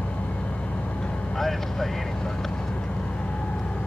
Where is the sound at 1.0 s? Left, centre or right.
Left.